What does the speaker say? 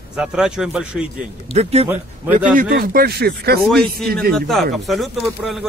Затрачиваем большие деньги. Да нет, мы это не тоже большие, это космические деньги. именно Так, абсолютно вы правильно.